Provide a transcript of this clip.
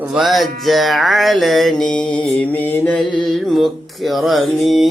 വജഅലനി മിനൽ മുക്രമീൻ.